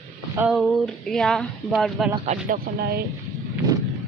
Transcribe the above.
और यहाँ बहुत बड़ा खड्डा खुना है।